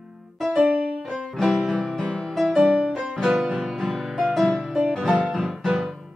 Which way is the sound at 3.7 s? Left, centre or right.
Centre.